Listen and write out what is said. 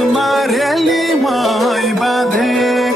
मारेली मै बाँधे।